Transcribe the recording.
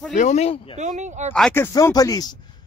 Filming? Filming or I could film police.